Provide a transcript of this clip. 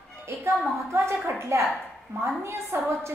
एका महत्त्वाच्या खटल्यात माननीय सर्वोच्च.